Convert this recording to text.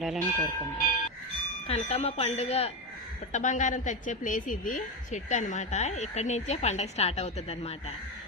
ఉండాలని కోరుకుంటున్నాను. కనకమ్మ పండుగ పుట్ట బంగారం తెచ్చే ప్లేస్ ఇది, చెట్టు అనమాట. ఇక్కడి నుంచే పండుగ స్టార్ట్ అవుతుంది అనమాట.